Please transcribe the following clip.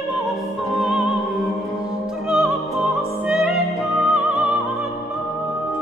Troppo.